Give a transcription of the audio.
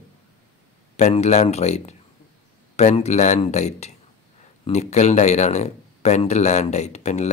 Pentlandite. നിക്കലിന്റെ അയിരാണ് പെൻഡ്ലാൻഡൈറ്റ്.